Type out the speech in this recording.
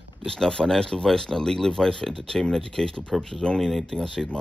This is not financial advice, not legal advice, for entertainment, educational purposes only, and anything I say is my